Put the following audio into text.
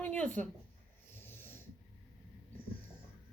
Oynuyorsun.